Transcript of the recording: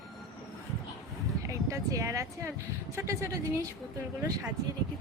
একটা চেয়ার আছে আর ছোট ছোট জিনিস পুতুলগুলো সাজিয়ে রেখেছে।